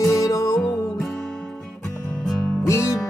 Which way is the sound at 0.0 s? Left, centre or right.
Left.